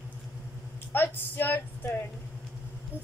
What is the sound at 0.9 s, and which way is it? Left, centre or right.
Speech, left.